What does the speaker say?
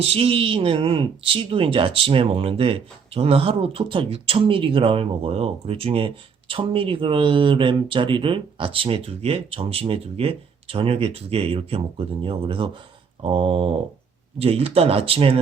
C도 이제 아침에 먹는데 저는 하루 토탈 6000mg을 먹어요. 그 중에 1000mg짜리를 아침에 2개, 점심에 2개, 저녁에 2개 이렇게 먹거든요. 그래서 이제 일단 아침에는